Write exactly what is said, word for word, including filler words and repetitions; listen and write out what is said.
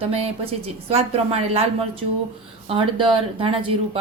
તમે પછી સ્વાદ પ્રમાણે લાલ મરચું, હળદર, ધાણા જીરું.